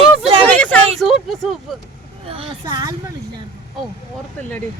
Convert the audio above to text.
Soup soup. Salmon ഇല്ലായിരുന്നു. ഓ, ഓർത്തില്ലടി.